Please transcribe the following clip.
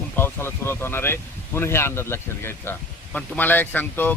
पावसाला सुरुवात होणार आहे, म्हणून हे अंदाज लक्षात घ्यायचा. पण तुम्हाला एक सांगतो.